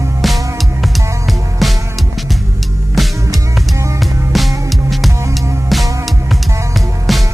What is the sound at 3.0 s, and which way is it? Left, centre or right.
Music, centre.